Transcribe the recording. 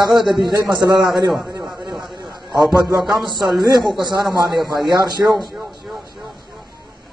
هغه د بجلۍ مسله راغلې وه او په دوه کم 40 کسانو باندې FIR شو.